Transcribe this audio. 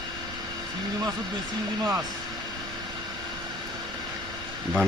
চিংড়ি মাছ উঠবে, চিংড়ি মাছ।